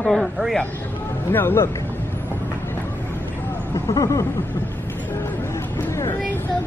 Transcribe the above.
Hurry up. No, look. So